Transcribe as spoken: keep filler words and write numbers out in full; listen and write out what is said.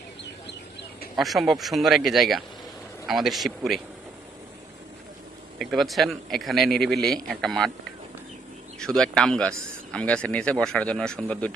অসম্ভব সুন্দর একটি জায়গা আমাদের শিবপুরে। দেখতে পাচ্ছেন এখানে নিরিবিলি একটা মাঠ, শুধু একটা আম গাছ, আম গাছের নিচে বসার জন্য সুন্দর দুইটা।